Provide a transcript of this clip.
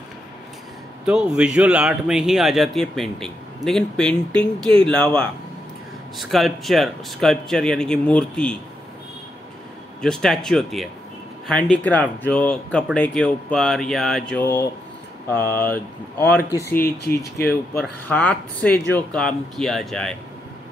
तो visual art में ही आ जाती है पेंटिंग। लेकिन पेंटिंग के अलावा स्कल्पचर यानी कि मूर्ति जो स्टैचू होती है, हैंडीक्राफ्ट जो कपड़े के ऊपर या जो और किसी चीज़ के ऊपर हाथ से जो काम किया जाए।